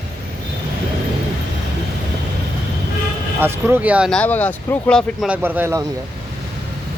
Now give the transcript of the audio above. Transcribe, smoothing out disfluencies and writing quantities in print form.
ಆ ಸ್ಕ್ರೂಗೆ ನ್ಯಾಯವಾಗ ಆ ಸ್ಕ್ರೂ ಕೂಡ ಫಿಟ್ ಮಾಡೋಕೆ ಬರ್ತಾ ಇಲ್ಲ ಅವನಿಗೆ.